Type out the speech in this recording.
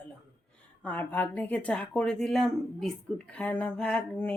আর ভাগ্নেকে চা করে দিলাম, বিস্কুট খায় না ভাগ্নে।